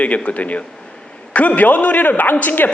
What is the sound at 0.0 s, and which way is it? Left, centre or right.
A woman's voice, left.